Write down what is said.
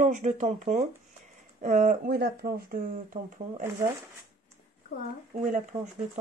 Planche de tampon. Où est la planche de tampon, Elsa? Quoi? Où est la planche de tampon?